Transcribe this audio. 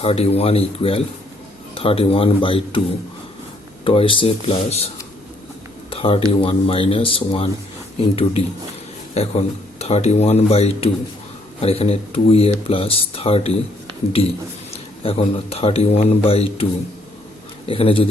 31 equal 31 by 2 twice a plus 31 minus 1 into d। এখন 31 by 2 আর এখানে 2a plus 30 d। এখন 31 by 2, এখানে যদি